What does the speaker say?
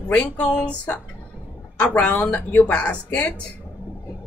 Wrinkles around your basket.